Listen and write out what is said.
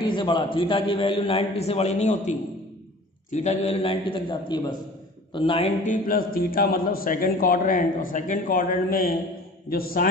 से बड़ा, थीटा की वैल्यू 90 से बड़ी नहीं होती, थीटा की वैल्यू 90 तक जाती है बस। तो 90 प्लस थीटा मतलब सेकंड क्वाड्रेंट, और सेकंड क्वाड्रेंट में जो साइन।